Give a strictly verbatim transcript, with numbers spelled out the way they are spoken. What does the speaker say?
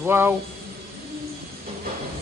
Well.